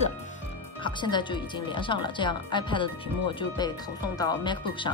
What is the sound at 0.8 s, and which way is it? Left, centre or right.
A woman's voice, centre.